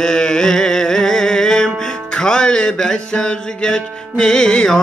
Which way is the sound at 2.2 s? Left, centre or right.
Centre.